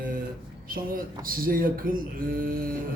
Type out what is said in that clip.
Sonra size yakın.